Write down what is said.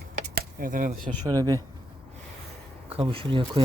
Evet arkadaşlar, şöyle bir kabı şuraya koyalım.